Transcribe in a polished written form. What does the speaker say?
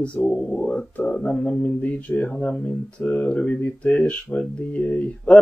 Volt, nem mint DJ, hanem mint rövidítés, vagy DA.